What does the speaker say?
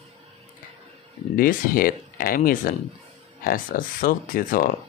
This heat emission has a subtitle.